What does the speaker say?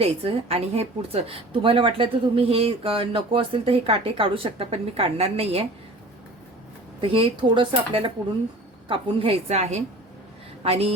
द्यायचं. आणि हे पुढचं तुम्हाला वाटलं तर तुम्ही हे नको असेल तर हे काटे काढू शकता, पण मी काढणार नाही आहे. तर हे थोडंसं आपल्याला पुढून कापून घ्यायचं आहे. आणि